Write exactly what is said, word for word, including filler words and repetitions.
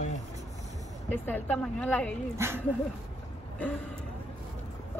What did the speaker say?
Está el tamaño de la X.